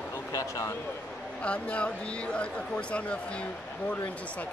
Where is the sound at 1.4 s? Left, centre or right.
Centre.